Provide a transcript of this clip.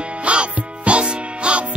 Heads, fish, heads.